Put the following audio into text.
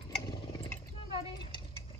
Come on, buddy.